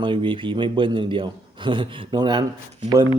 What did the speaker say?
อย VIP ไม่เบิ้ลอย่างเดียว นอกนั้นเบิ้ล